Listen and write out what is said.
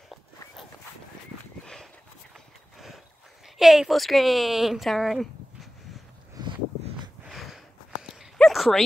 Yay, full screen time. You're crazy.